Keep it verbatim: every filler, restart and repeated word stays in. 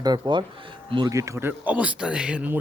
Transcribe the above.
পর মুরগির ঠোঁটের অবস্থা দেখেন।